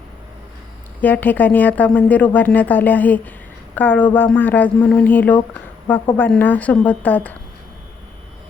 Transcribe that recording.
या ठिकाणी आता मंदिर उभारण्यात आले आहे. काळोबा महाराज म्हणूनही लोक वाकोबांना संबोधतात.